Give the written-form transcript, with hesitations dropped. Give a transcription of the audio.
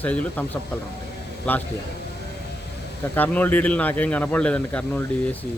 సైజులు Thums Up colour ఉంటాయి last year. ఇంకా కర్నూలు డీడీలు నాకేం కనపడలేదండి. కర్నూలు డిఏసి.